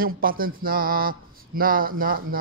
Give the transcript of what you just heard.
Patent na